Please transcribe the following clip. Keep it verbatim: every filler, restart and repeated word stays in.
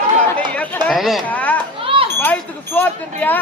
வயிற்றுக்கு சோறு தின்றியா?